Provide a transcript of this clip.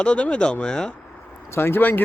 Da demedi ama ya. Sanki ben.